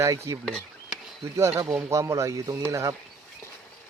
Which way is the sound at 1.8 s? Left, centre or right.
Right.